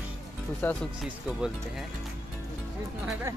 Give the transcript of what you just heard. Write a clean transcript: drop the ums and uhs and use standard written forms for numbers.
ठुसा सुक्सी इसको बोलते हैं।